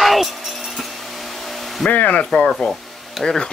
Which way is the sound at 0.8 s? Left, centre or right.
Centre.